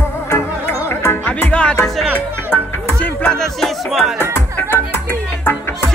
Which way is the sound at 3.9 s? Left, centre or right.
Centre.